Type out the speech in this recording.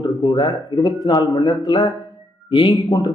கூட 24 மணி நேரத்தில் இயங்கி கொண்டு.